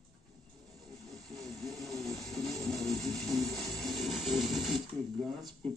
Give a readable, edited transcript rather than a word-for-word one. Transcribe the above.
Svoje delo odkrije na različnih glasb.